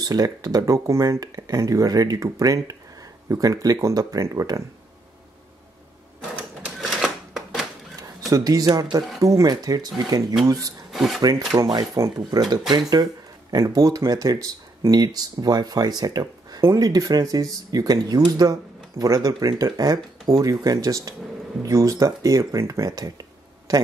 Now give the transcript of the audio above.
Select the document and you are ready to print. You can click on the print button. So these are the two methods we can use to print from iPhone to Brother printer, and both methods needs Wi-Fi setup. Only difference is you can use the Brother printer app or you can just use the AirPrint method.